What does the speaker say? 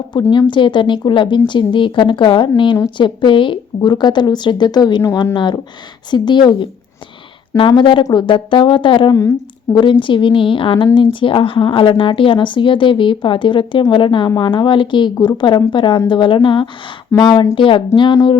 పుణ్యం చేత నీకు లభించింది. కనుక నేను చెప్పే గురుకథలు శ్రద్ధతో విను అన్నారు. సిద్ధియోగి నామధారకుడు దత్తావతారం గురించి విని ఆనందించి, ఆహా, అలనాటి అనసూయాదేవి పాతివ్రత్యం వలన మానవాళికి గురు పరంపర, అందువలన మా వంటి అజ్ఞానులు.